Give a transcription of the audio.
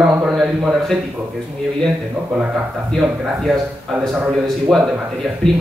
Un colonialismo energético que es muy evidente, ¿no?, con la captación, gracias al desarrollo desigual de materias primas.